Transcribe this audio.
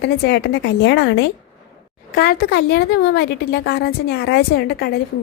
ചേട്ടന്റെ കല്യാണമാണേ. കാലത്ത് കല്യാണത്തിന് പോകാൻ പറ്റിയിട്ടില്ല. കാരണം വെച്ചാൽ ഞായറാഴ്ച ആയതുകൊണ്ട് കടയിൽ.